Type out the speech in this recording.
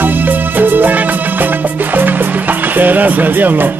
Muchas gracias, diablo.